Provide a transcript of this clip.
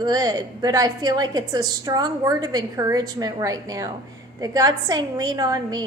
Good, but I feel like it's a strong word of encouragement right now that God's saying, lean on me.